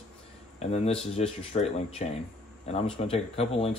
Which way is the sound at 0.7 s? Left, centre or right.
Centre.